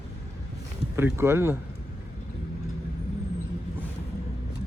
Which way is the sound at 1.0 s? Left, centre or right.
Centre.